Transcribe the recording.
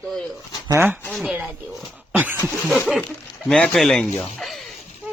હે? ઉંદેડા જેવો. મેં કઈ લઈને ગયો?